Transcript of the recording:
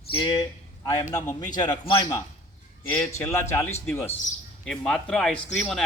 કે આ એમના મમ્મી છે રખમાઈમાં, એ છેલ્લા 40 દિવસ એ માત્ર આઈસ્ક્રીમ અને